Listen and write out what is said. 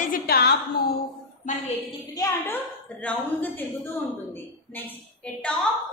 Top move? మనం ఎటు తిప్పితే అటు రౌండ్గా తిరుగుతూ ఉంటుంది. Next, a top.